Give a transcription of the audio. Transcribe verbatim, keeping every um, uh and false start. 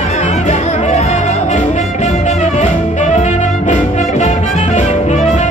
Down, down, down.